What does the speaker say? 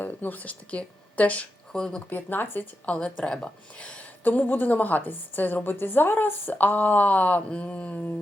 Ну, все ж таки, теж хвилинок 15, але треба. Тому буду намагатись це зробити зараз. А